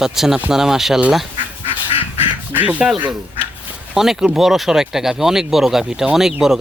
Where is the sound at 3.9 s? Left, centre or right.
Centre.